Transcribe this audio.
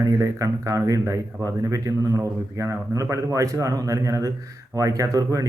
കാണുകയുണ്ടായി. അപ്പോൾ അതിനെപ്പറ്റിയൊന്ന് നിങ്ങൾ ഓർമ്മിപ്പിക്കാനാണ്. നിങ്ങൾ പലരും വായിച്ച് കാണും, എന്നാലും ഞാനത് വായിക്കാത്തവർക്ക് വേണ്ടി.